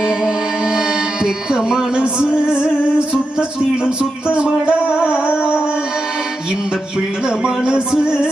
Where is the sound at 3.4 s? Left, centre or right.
Right.